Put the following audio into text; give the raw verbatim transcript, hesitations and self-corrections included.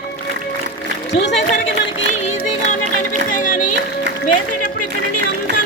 చూసేసరికి మనకి ఈజీగా ఉన్నట్టు అనిపిస్తాయి, కానీ వేసేటప్పుడు ఇక్కడ నుండి అంతా.